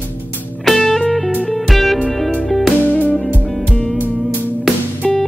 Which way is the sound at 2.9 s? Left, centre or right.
Left.